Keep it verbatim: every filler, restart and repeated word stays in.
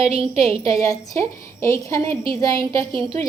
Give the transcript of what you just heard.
ইয়াররিংটা এইটা যাচ্ছে। এইখানের ডিজাইনটা কিন্তু।